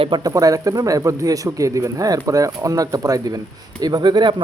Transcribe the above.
ডাইপারটা পরায় রাখতে পারবেন, এরপর ধুয়ে শুকিয়ে দিবেন। হ্যাঁ, এরপরে অন্য একটা পরাই দিবেন। এইভাবে করে আপনার।